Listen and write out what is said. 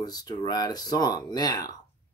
Was to write a song. Now,